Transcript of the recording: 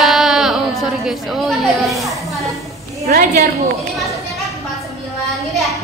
Oh, sorry guys. Oh iya. Belajar, Bu. Ini maksudnya kan 49 gitu ya.